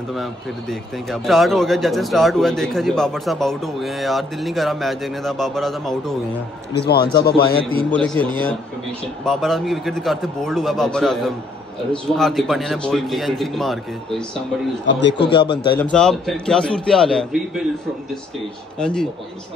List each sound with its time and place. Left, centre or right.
0.1 s a man's voice: centre
6.7 s a man's voice: left
7.9 s a man's voice: centre
14.9 s a man's voice: left
15.2 s speech: centre
15.8 s a man's voice: centre
18.8 s a man's voice: centre